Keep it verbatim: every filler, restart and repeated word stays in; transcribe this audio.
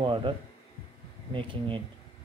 Order, making it.